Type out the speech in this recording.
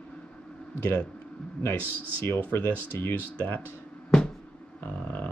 Get a nice seal for this to use that.